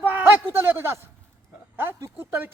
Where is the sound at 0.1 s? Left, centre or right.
Right.